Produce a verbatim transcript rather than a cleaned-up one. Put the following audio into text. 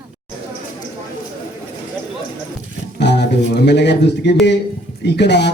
అటు ఎమ్మెల్యే గారి దృష్టికి ఇక్కడ.